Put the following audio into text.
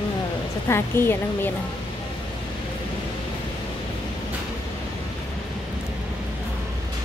សណ្ឋាគារហ្នឹងមាន។